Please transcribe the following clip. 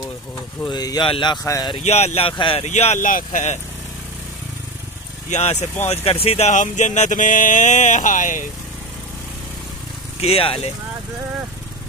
होए, या अल्लाह खैर, या अल्लाह खैर, या अल्लाह खैर। यहाँ से पहुंच कर सीधा हम जन्नत में। हाय, क्या हाल है?